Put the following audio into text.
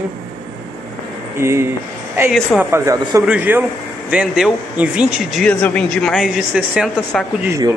E é isso, rapaziada. Sobre o gelo, vendeu em 20 dias, eu vendi mais de 60 sacos de gelo.